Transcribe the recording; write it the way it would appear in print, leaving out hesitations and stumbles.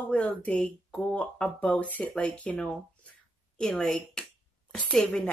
Will they go about it, like, you know, in like saving